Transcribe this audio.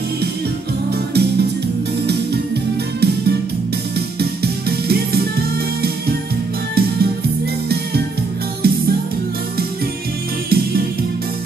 On into. It's night when I'm sleeping, oh so lonely.